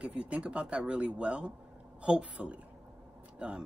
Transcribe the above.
If you think about that really well, hopefully,